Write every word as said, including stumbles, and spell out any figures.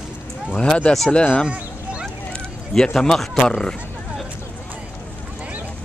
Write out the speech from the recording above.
وهذا سلام يتمخطر.